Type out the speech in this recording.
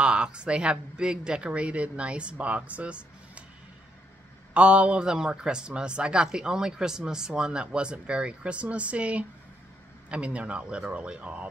Box. They have big decorated nice boxes. All of them were Christmas. I got the only Christmas one that wasn't very Christmassy. I mean, they're not literally all,